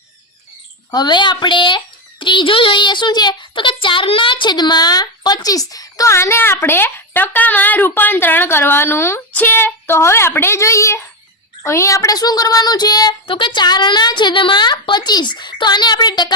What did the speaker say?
હવે આપણે ત્રીજું જોઈએ, શું છે? તો કે 4ના છેદમાં 25. તો આને આપણે ટકામાં રૂપાંતરણ કરવાનું છે. તો હવે આપણે જોઈએ, અહીં આપણે શું કરવાનું છે? તો કે 4ના છેદમાં 25. તો આને આપણે ટકા.